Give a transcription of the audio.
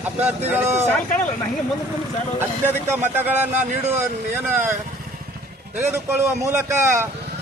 ಅಭ್ಯರ್ಥಿಗಳು ಅತ್ಯಧಿಕ ಮತಗಳನ್ನು ನೀಡುವ ಏನು ತೆಗೆದುಕೊಳ್ಳುವ ಮೂಲಕ.